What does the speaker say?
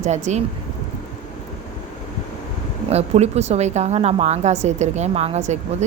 புளிப்பு சுவைக்காக நான் மாங்காய் சேர்த்துருக்கேன். மாங்காய் சேர்க்கும்போது.